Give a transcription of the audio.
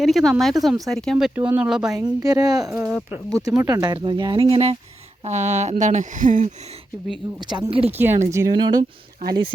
എനിക്ക് നന്നായിട്ട് സംസാരിക്കാൻ പറ്റുമോ എന്നുള്ള ഭയങ്കര ബുദ്ധിമുട്ടുണ്ടായിരുന്നു. ഞാനിങ്ങനെ എന്താണ് ചങ്കിടിക്കുകയാണ് ജിനുവിനോടും ആലീസ്.